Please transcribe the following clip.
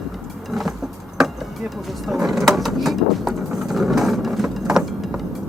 Dwie pozostałe łyżki.